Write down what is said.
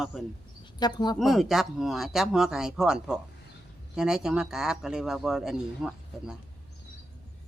เพิ่น จับหัว มือจับหัว จับหัวก็ให้พรพร้อม จั่งใดจั่งมากราบ ก็เลยว่าบ่อันนี้หัว เพิ่นว่า